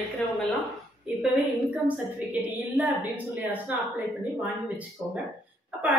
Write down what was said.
நினைக்கிறவங்கெல்லாம் இப்போவே income certificate இல்லை அப்படின்னு சொல்லியாச்சுன்னா அப்ளை பண்ணி வாங்கி வச்சுக்கோங்க. அப்போ.